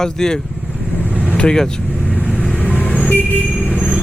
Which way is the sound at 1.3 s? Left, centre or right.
Left.